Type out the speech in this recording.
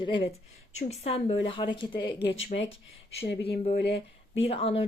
Evet. Çünkü sen böyle harekete geçmek, işte ne bileyim böyle bir an önce.